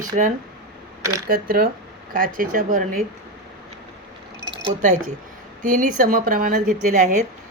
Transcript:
मिश्रण एकत्र काचेच्या बरणीत ओतायचे. तिन्ही समप्रमाणात घेतलेले आहेत.